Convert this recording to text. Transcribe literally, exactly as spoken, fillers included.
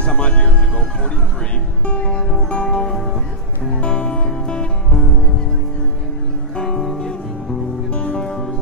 Some odd years ago, forty-three.